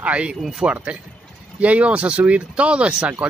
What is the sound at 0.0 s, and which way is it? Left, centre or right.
Speech, centre.